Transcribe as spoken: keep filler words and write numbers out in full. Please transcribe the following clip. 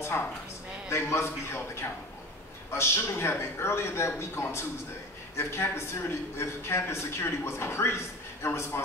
Times. They must be held accountable. A shooting happened earlier that week on Tuesday. If campus security, if campus security was increased in response